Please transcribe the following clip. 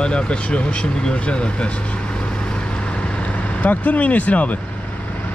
Hala kaçırıyor mu şimdi göreceğiz arkadaşlar. Taktın mı iğnesini abi?